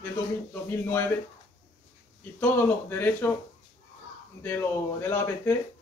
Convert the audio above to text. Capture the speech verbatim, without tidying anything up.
Del dos mil nueve y todos los derechos de, lo, de la A B T.